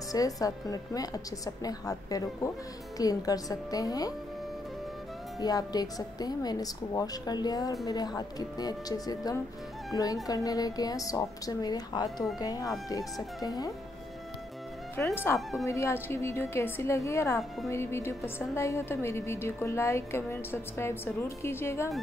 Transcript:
से 7 मिनट में अच्छे से अपने हाथ पैरों को क्लीन कर सकते हैं। ये आप देख सकते हैं मैंने इसको वॉश कर लिया है और मेरे हाथ कितने अच्छे से एकदम ग्लोइंग करने लगे हैं, सॉफ्ट से मेरे हाथ हो गए हैं, आप देख सकते हैं। फ्रेंड्स, आपको मेरी आज की वीडियो कैसी लगी और आपको मेरी वीडियो पसंद आई हो तो मेरी वीडियो को like, comment, subscribe ज़रूर कीजिएगा।